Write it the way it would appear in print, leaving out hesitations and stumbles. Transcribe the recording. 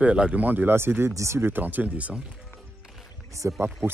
Faire la demande de l'ACD d'ici le 31 décembre, c'est pas possible.